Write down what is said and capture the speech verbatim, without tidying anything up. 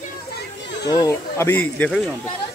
तो अभी देख रहे हो यहाँ पे।